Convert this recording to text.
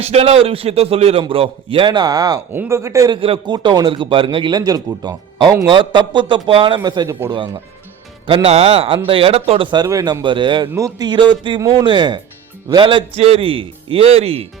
அடிஷ்னலாக ஒரு விஷயத்த சொல்லிடுறேன் ப்ரோ. ஏன்னா உங்ககிட்ட இருக்கிற கூட்டம் ஒன்று இருக்கு பாருங்க, இளைஞர் கூட்டம். அவங்க தப்பு தப்பான மெசேஜ் போடுவாங்க. கண்ணா, அந்த இடத்தோட சர்வே நம்பரு 123 வேளச்சேரி ஏரி.